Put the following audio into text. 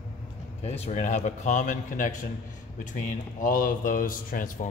Okay, so we're going to have a common connection between all of those transformers.